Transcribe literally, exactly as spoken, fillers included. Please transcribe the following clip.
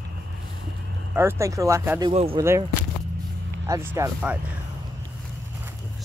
Earth anchor like I do over there. I just got it like.